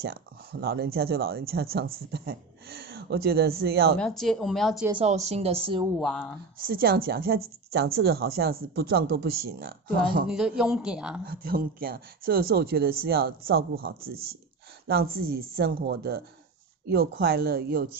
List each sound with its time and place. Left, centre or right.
0.0 s speech: right
4.0 s speech: centre
4.8 s speech: right
5.9 s speech: centre
6.6 s speech: right
10.2 s speech: centre
11.2 s speech: right